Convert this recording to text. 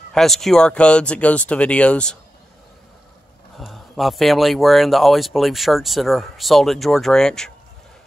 Has QR codes, it goes to videos. My family wearing the Always Believe shirts that are sold at George Ranch.